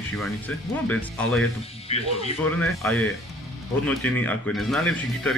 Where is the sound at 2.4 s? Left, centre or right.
Centre.